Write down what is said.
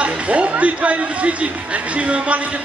Op die tweede positie. En dan zien we een mannetje.